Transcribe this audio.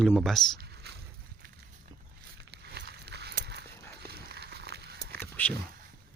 Lumabas. Ito po siya, oh.